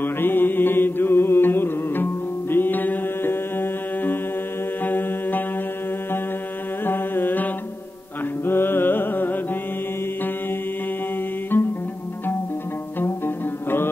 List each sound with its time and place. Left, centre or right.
0.0 s music: left
2.5 s mantra: left
6.9 s carnatic music: left
8.5 s music: left
11.5 s music: left